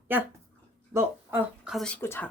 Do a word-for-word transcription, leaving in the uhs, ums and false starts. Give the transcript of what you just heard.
야, 너, 아, 가서 씻고 자.